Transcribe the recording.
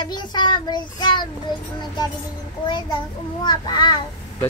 Bisa menjadi bikin kue dan semua, Pak.